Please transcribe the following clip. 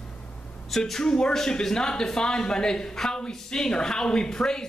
So true worship is not defined by how we sing or how we praise.